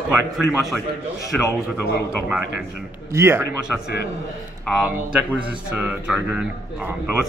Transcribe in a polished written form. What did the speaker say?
Like pretty much like Shaddolls with a little dogmatic engine. Yeah. Pretty much that's it. Deck loses to Dragoon, but let's